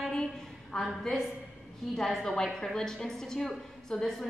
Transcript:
This, he does the White Privilege Institute. So this one